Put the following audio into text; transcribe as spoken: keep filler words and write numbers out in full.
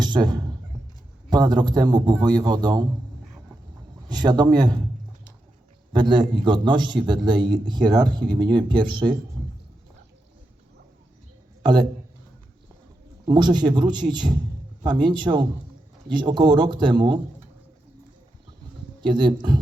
Jeszcze ponad rok temu był wojewodą. Świadomie wedle ich godności, wedle ich hierarchii wymieniłem pierwszych, ale muszę się wrócić pamięcią gdzieś około rok temu, kiedy